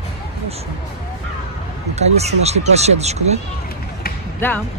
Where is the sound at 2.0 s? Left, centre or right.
Right.